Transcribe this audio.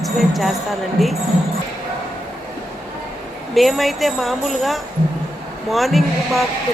Explain చేస్తానండి. మేమైతే మామూలుగా మార్నింగ్ మాకు.